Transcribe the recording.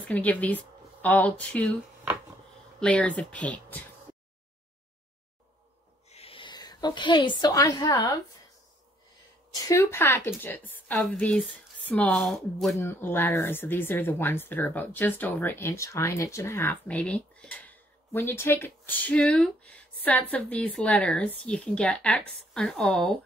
Just going to give these all two layers of paint. Okay, so I have two packages of these small wooden letters. So these are the ones that are about just over an inch high, an inch and a half maybe. When you take two sets of these letters, you can get X and O.